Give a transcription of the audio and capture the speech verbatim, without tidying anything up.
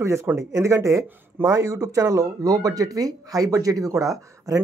చేసుకోండి. ఎందుకంటే మా యూట్యూబ్ ఛానల్లో లో బడ్జెట్వి, హై బడ్జెట్వి కూడా రెండు.